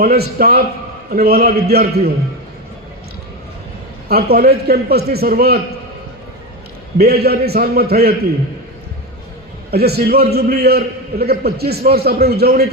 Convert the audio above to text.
College staff અને વહાલા વિદ્યાર્થીઓ, આ કોલેજ કેમ્પસની શરૂઆત 2000ની સાલમાં થઈ હતી. આજે silver jubilee year, એટલે કે 25 વર્ષ આપણે ઉજવણી.